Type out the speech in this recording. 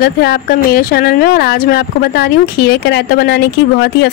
है आपका मेरे चैनल में। और आज मैं आपको बता रही हूँ खीरे का रायता बनाने की बहुत ही।